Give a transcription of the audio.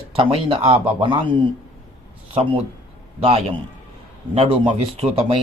శ్రేష్టమైన ఆ భవనా సముదాయం నడుమ విస్తృతమైన.